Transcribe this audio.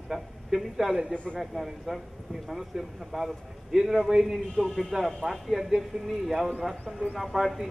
Sir క్షమించాలి Jayaprakash Narayana sir, మీ మనస్సు ఏమన్నా బాధ. ఏంద్రాబాయి, నేను ఇంత పెద్ద పార్టీ అధ్యక్షుడిని, యావత్ రాష్ట్రంలో నా పార్టీ.